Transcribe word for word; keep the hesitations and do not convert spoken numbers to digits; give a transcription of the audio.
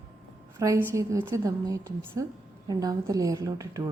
Fry ചെയ്ത് വെച്ച dum items രണ്ടാമത്തെ ലെയറിലോട്ട് ഇട്ട് കൊടുക്കും.